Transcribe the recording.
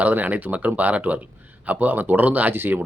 பரதனை அனைத்து மக்களும் பாராட்டுவார்கள். அப்போ அவன் தொடர்ந்து ஆட்சி செய்ய முடியும்.